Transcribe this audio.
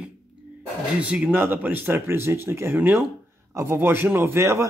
Designada para estar presente naquela reunião, a vovó Genoveva.